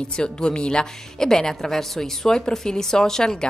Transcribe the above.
Inizio 2000. Ebbene, attraverso i suoi profili social,